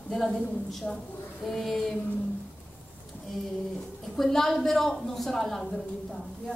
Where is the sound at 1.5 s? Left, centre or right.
Centre.